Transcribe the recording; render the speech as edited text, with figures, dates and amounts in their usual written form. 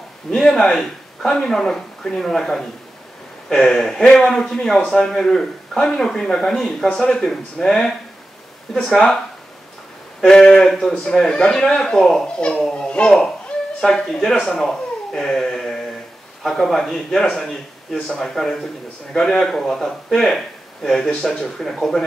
見えない神の国の中に、平和の君が治める神の国の中に生かされているんですね。いいですか？ですね、ガリラヤ湖をさっきゲラサの、墓場に、ゲラサにイエス様が行かれる時にですね、ガリラヤ湖を渡って、弟子たちを含め小舟。